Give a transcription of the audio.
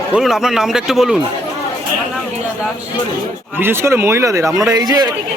বলুন, আপনার নামটা একটু বলুন। বিশেষ করে মহিলাদের, আপনারা এই যে